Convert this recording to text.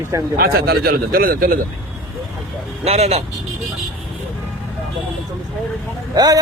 আচ্ছা, তাহলে চলে যান, চলে যান, চলে যান। না না না। এই।